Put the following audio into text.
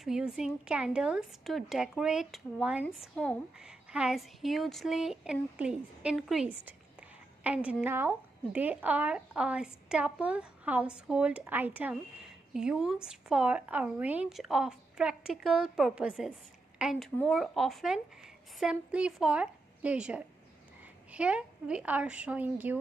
Using candles to decorate one's home has hugely increased, and now they are a staple household item used for a range of practical purposes and more often simply for pleasure. Here we are showing you.